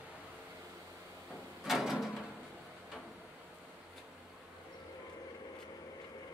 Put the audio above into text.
(no speech)